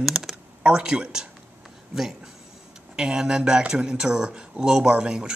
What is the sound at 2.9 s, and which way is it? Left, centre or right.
Speech, centre.